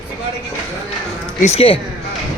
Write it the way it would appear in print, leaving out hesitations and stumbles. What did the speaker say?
इसके.